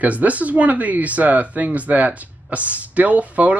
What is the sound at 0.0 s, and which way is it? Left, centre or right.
Speech, right.